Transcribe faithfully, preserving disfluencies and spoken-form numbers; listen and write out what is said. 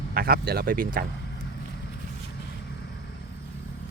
ไปครับ เดี๋ยวเราไปบินกัน